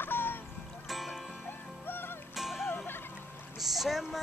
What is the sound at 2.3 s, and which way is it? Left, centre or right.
Music, centre.